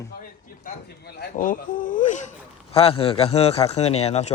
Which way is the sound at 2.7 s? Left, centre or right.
Centre.